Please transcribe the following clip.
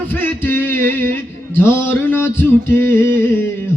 ফেটে ঝর্ণা ছুটে।